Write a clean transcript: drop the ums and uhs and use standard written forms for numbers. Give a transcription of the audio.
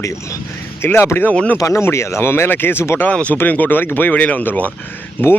முடியும். இல்லை அப்படின்னா ஒன்றும் பண்ண முடியாது. அவன் மேலே கேஸு போட்டாலும் அவன் சுப்ரீம் கோர்ட் வரைக்கும் போய் வெளியில் வந்துடுவான். பூமி.